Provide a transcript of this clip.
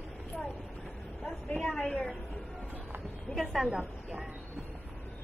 Tapos, Bea, higher. You can stand up. Yeah.